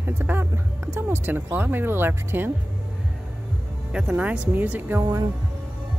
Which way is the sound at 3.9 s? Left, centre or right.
Centre.